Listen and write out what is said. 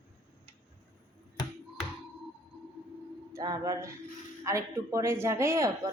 তা আবার আরেকটু পরে জাগাইয়া পরে।